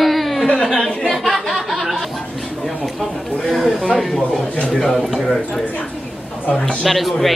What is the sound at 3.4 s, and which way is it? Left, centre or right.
Speech, centre.